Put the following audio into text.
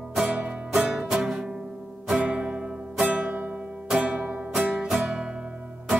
(no speech)